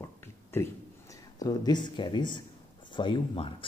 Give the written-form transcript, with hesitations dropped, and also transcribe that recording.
43. So this carries 5 marks.